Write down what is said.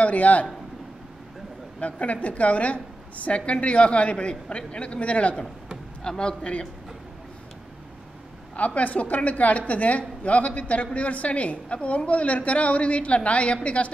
அவர் யார்? லக்கணத்துக்கு அவர் செகண்டரி யோகாதிபதி. எனக்கு மிதுன லக்கணம், அம்மாவுக்கு தெரியும். அப்போ சுக்கிரனுக்கு அடுத்தது யோகத்தை தரக்கூடியவர் சனி. அப்போ 9ல் இருக்கிற அவர் வீட்டில் நான் எப்படி கஷ்டம்.